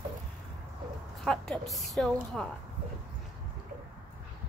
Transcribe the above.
Hot tub's so hot.